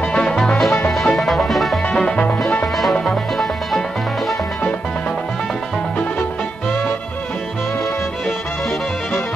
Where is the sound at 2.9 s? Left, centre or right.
Centre.